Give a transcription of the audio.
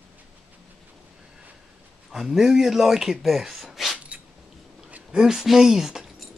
I knew you'd like it, Bess. Who sneezed?